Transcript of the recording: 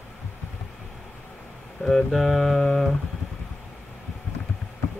The